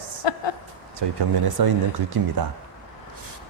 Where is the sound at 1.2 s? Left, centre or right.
Right.